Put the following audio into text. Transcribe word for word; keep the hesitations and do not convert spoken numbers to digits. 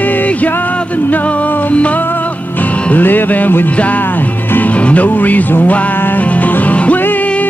We are the normal, live and we die, no reason why. We